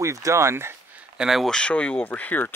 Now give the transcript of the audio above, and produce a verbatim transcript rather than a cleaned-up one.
We've done, and I will show you over here.